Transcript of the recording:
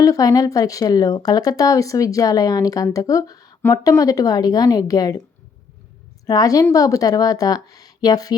Final పరీక్షల్లో కలకత్తా విశ్వవిద్యాలయానికంతకు మొట్టమొదటివాడిగా నెగ్గాడు. రాజేన్ బాబు తర్వాత F.